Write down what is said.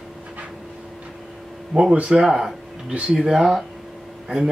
What was that? Did you see that? And